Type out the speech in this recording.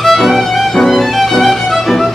(no speech)